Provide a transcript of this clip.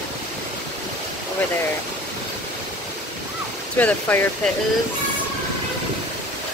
Over there. It's where the fire pit is.